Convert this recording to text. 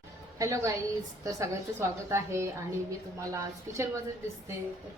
Hello guys, तर सगळ्यांचं स्वागत आहे आणि मी तुम्हाला आज किचनमध्येच दिसते. तर